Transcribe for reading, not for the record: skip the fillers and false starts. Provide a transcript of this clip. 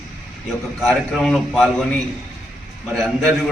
ఈ యొక్క కార్యక్రమంలో పాల్గొని మరి అందరినీ.